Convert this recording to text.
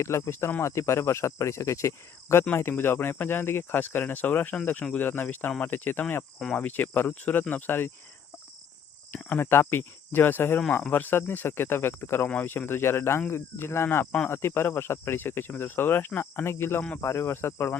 કેટલાક વિસ્તારોમાં અતિભારે વરસાદ પડી શકે છે. ગત માહિતી મુજબ આપણે એ પણ જણાવી દઈએ કે ખાસ કરીને સૌરાષ્ટ્ર અને દક્ષિણ ગુજરાતના વિસ્તારો માટે ચેતવણી આપવામાં આવી છે. ભરૂચ, સુરત, નવસારી અને તાપી જેવા શહેરોમાં વરસાદની શક્યતા વ્યક્ત કરવામાં આવી છે મિત્રો. જ્યારે ડાંગ જિલ્લાના પણ અતિભારે વરસાદ પડી શકે છે મિત્રો. સૌરાષ્ટ્રના અનેક જિલ્લાઓમાં ભારે વરસાદ પડવાની.